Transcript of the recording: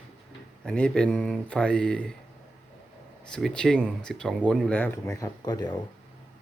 อันนี้เป็นไฟ switching 12 โวลต์อยู่แล้วถูกไหมครับ ก็เดี๋ยว